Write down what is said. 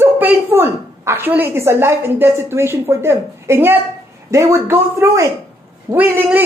So painful. Actually, it is a life and death situation for them. And yet, they would go through it willingly.